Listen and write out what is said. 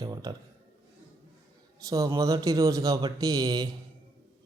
ఉంటారు. సో మొదటి రోజు కాబట్టి.